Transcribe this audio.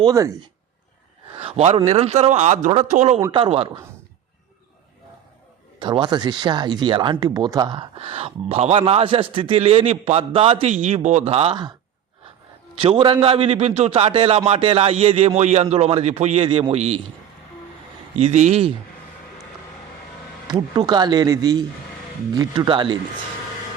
పోదది. వారు నిరంతరం ఆ దృఢత్వంలో ఉంటారు వారు. తర్వాత శిష్య, ఇది ఎలాంటి బోధ? భవనాశ స్థితి లేని పద్దాతి ఈ బోధ. చౌరంగా వినిపించు చాటేలా మాటేలా అయ్యేదేమోయి, అందులో మనది పోయేదేమోయి. ఇది పుట్టుక లేనిది, గిట్టుట లేనిది.